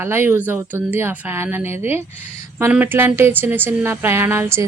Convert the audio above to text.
Use అవుతుంది ఆ fan అనేది. మనం ఇట్లాంటి చిన్న చిన్న ప్రయాణాలు.